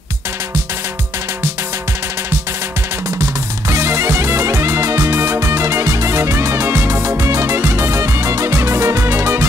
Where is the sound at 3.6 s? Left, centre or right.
Right.